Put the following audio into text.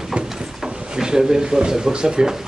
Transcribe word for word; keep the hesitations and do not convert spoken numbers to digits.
We should have books, books up here.